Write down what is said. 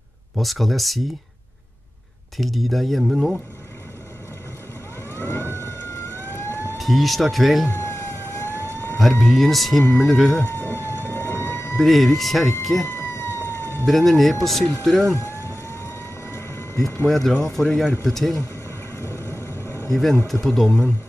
Hva skal jeg si til de der hjemme nå? Tirsdag kveld er byens himmel rød. Brevik kjerke brenner ned på Sylterøen. Dit må jeg dra for å hjelpe til. I vente på dommen.